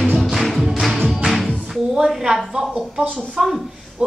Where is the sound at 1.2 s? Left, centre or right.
Centre.